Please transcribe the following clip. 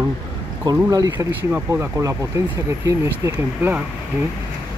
Con una ligerísima poda, con la potencia que tiene este ejemplar, ¿eh?